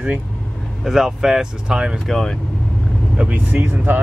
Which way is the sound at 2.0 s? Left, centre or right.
Centre.